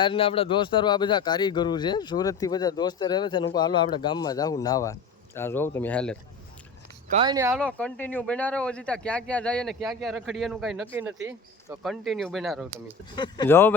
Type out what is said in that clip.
આજના આપણા દોસ્તારો આ બધા કારીગરો છે, સુરતથી બધા દોસ્તો રહે છે ને. હું કહું, હાલો આપણે ગામમાં જાવું નાવા. આ જોઉં તમે હાલે. કાંઈ નહીં, હાલો કન્ટિન્યુ બના રહો. હજી ત્યાં ક્યાં ક્યાં જાય અને ક્યાં ક્યાં રખડીએ એનું કાંઈ નક્કી નથી, તો કન્ટિન્યુ બના રહો તમે. જો.